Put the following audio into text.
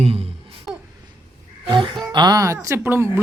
ആ അച്ഛ എപ്പോഴും.